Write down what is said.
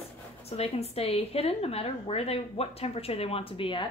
So they can stay hidden no matter what temperature they want to be at.